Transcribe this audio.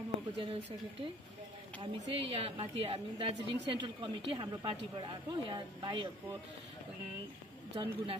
समूहको general secretary. हामी चाहिँ यहाँ माथि हामी दार्जिलिङ सेन्ट्रल कमिटी हाम्रो पार्टीबाट आएको, यहाँ भाइहरूको जनगुनासो।